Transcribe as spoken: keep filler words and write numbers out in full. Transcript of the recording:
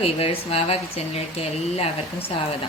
Viewers, വാവ കിച്ചണിലേക്ക് എല്ലാവർക്കും സ്വാഗതം.